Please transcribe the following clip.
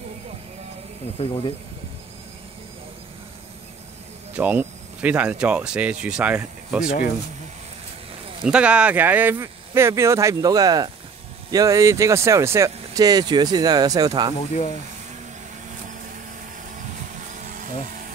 跟住飛高啲。撞飛彈撞射住晒個 screen，唔得噶，其實咩邊度都睇唔到噶，要整個 shelter 遮住佢先得，shelter。冇啲啦。係。